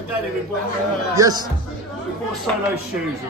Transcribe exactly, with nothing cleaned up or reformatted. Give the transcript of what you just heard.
Danny, we bought, uh, Yes. We bought solo shoes.